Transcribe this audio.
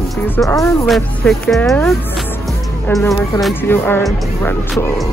These are our lift tickets, and then we're gonna do our rental.